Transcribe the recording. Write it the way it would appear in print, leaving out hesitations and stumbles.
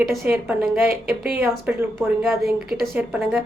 கிட்ட ஷேர் பண்ணுங்கள். எப்படி ஹாஸ்பிட்டலுக்கு போகிறீங்க, அது எங்ககிட்ட ஷேர் பண்ணுங்கள்.